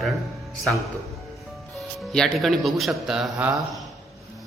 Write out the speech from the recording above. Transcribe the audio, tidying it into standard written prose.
सांगतो. या ठिकाणी बघू शकता, हा.